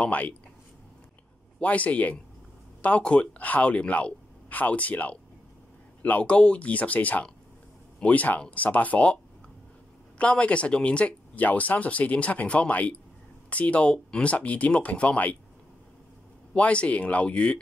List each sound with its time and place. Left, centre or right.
0.0 s speech: left
1.6 s speech: left
16.5 s speech: left